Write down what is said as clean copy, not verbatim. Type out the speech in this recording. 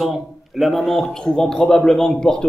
Ans, la maman trouvant probablement que Porto